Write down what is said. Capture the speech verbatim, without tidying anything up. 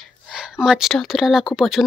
মাছটা অতটা লাখু পছন্দ।